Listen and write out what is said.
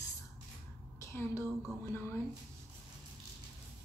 Candle going on.